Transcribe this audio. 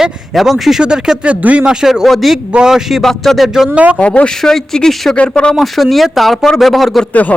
এবং শিশুদের ক্ষেত্রে 2 মাসের অধিক বয়সী বাচ্চাদের জন্য অবশ্যই চিকিৎসকের পরামর্শ নিয়ে তারপর ব্যবহার করতে হবে।